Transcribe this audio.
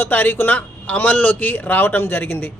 తారీఖున అమల్లోకి రావటం జరిగింది.